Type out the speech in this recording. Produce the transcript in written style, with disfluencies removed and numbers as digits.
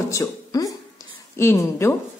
മുറിച്ചു. ഇന്റു.